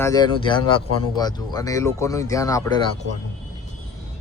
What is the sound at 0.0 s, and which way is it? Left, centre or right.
Speech, centre.